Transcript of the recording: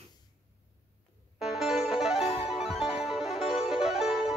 (no speech)